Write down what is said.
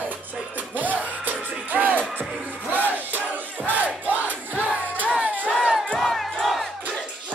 Take the.